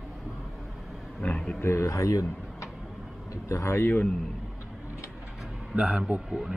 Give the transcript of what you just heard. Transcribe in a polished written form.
Nah, kita hayun. Kita hayun dahan pokok ni.